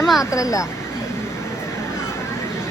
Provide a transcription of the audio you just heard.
മാത്രല്ല.